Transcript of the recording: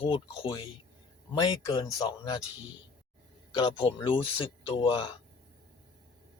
พูดคุยไม่เกิน2 นาที กระผมรู้สึกตัว